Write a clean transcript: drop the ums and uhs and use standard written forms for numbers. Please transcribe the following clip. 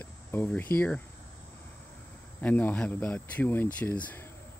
Over here, and they'll have about 2 inches.